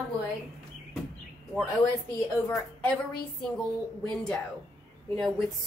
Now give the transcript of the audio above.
Or OSB over every single window, you know, with